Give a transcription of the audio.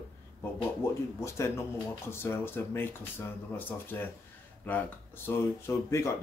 But what's their number one concern? What's their main concern? And all that stuff there. Like, so big up.